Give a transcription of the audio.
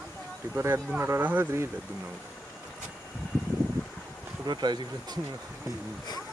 ටිපරයක් දුන්නට වඩා හොඳ ත්‍රීවීල් එකක් දුන්නා. උඩ ට්‍රයිසිකල් එකක් තියෙනවා.